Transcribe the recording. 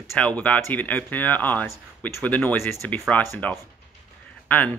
Tell without even opening her eyes which were the noises to be frightened of. And